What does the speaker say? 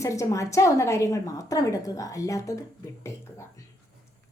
മാച്ചാവുന്ന കാര്യങ്ങൾ മാത്രം എടുക്കുക, അല്ലാത്തത് വിട്ടേക്കുക.